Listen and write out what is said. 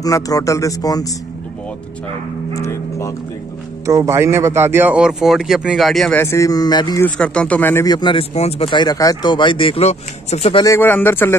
अपना throttle response तो बहुत अच्छा है, भागती एकदम। तो भाई ने बता दिया। और फोर्ड की अपनी गाड़ियां वैसे भी मैं भी यूज़ करता हूं, तो मैंने भी अपना रिस्पॉन्स बता ही रखा है। तो भाई देख लो, सबसे पहले एक बार अंदर चल।